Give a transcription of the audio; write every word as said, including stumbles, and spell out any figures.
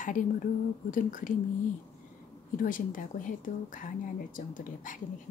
바림으로 모든 그림이 이루어진다고 해도 과언이 아닐 정도의 바림이.